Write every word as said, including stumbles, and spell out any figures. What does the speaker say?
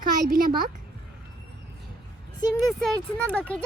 Kalbine bak. Şimdi sırtına bakacağım.